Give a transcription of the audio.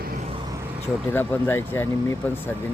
छोटीला पण जायचे आणि मी पण सध्या.